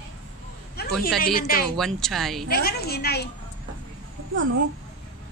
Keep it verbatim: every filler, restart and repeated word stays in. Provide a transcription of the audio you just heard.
Punta dito, Wan Chai. Dahil ano hinay? Ano?